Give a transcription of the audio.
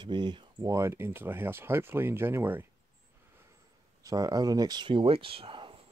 To be wired into the house, hopefully in January. So over the next few weeks,